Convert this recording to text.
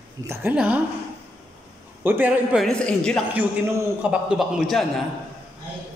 Ang tagal ah. Uy, pero in fairness, Angel, ang cutie nung kabak-to-back mo dyan, ha?